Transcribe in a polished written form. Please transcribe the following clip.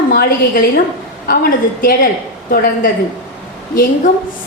மாளிகைகளிலும் அவனது தேடல் தொடர்ந்தது. எங்கும்.